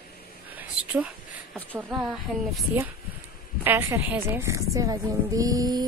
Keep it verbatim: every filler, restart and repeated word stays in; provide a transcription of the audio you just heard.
شفتوا عرفتوا الراحة النفسية. آخر حاجة أختي غادي ندير.